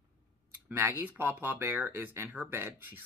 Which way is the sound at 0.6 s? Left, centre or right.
Right.